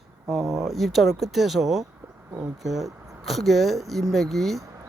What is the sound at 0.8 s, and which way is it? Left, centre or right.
Speech, centre.